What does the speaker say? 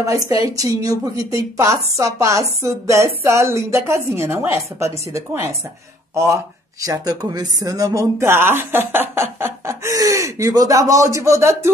Mais pertinho, porque tem passo a passo dessa linda casinha. Não essa, parecida com essa. Ó, já tô começando a montar. E vou dar molde, vou dar tudo.